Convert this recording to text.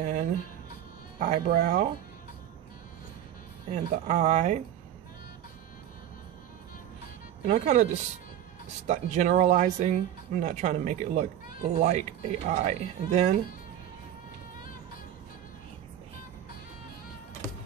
And eyebrow and the eye. And I'm kind of just generalizing. I'm not trying to make it look like a eye. And then